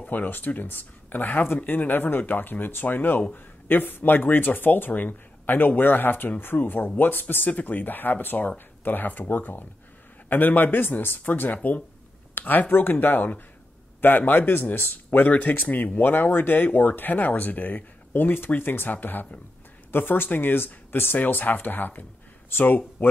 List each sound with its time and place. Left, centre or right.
0.0 s speech: left